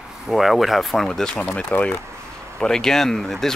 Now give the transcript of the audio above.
Boy, I would have fun with this one, let me tell you. But again, this